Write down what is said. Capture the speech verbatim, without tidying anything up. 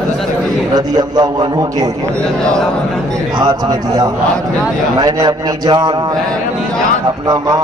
रदी अल्लाह अन्हु के हाथ में दिया। मैंने अपनी जान, अपना माल।